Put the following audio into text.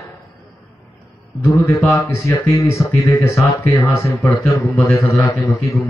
दुरूद पाक इस यकीनी अक़ीदे के साथ के यहाँ से हम पढ़ते हैं गुम्बद खज़रा के मकी।